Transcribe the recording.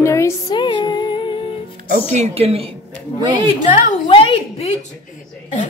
Dinner is served. Okay, can we? Wait, no, wait, bitch.